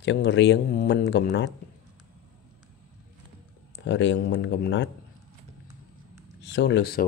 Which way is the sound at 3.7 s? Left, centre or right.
Left.